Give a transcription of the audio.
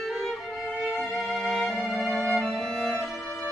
(no speech)